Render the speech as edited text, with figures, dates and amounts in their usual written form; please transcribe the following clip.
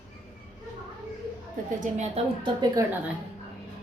तर त्याचे मी आता उत्तप्पे करणार आहे.